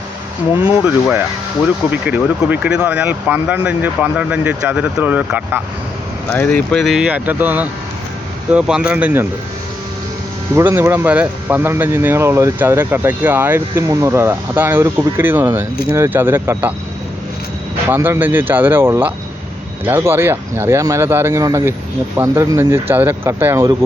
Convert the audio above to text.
300 രൂപയാണ് ഒരു കുബിക്കടി. ഒരു കുബിക്കടി എന്ന് പറഞ്ഞാൽ 12 ഇഞ്ച് 12 ഇഞ്ച് ചതുരത്തിലുള്ളൊരു കട്ട. അതായത് ഇപ്പോൾ ഇത് ഈ അറ്റത്ത് നിന്ന് ഇത് 12 ഇഞ്ചുണ്ട്. ഇവിടെ നിന്ന് ഇവിടം വരെ 12 ഇഞ്ച് നീളമുള്ള ഒരു ചതുരക്കട്ടയ്ക്ക് 1300 രൂപ. അതാണ് ഒരു കുബിക്കടി എന്ന് പറയുന്നത്. ഇതിങ്ങനെ ഒരു ചതുരക്കട്ട 12 ഇഞ്ച് ചതുരമുള്ള, എല്ലാവർക്കും അറിയാം, ഇനി അറിയാൻ മേലാത്ത ആരെങ്കിലും ഉണ്ടെങ്കിൽ 12 ഇഞ്ച് ചതുരക്കട്ടയാണ് ഒരു.